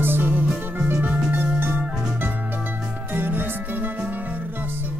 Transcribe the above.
Tienes toda la razón.